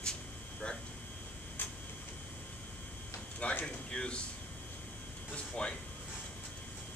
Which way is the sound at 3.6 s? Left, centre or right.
Centre.